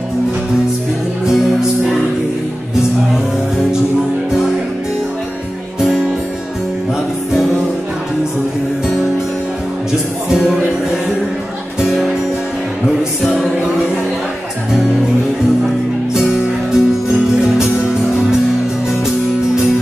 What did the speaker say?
Spent the years fading his my jeans. Bobby from the diesel gun just before it rained. Rode us all the way to New Orleans.